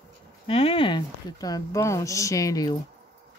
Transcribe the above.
Hein? C'est un bon chien, Léo.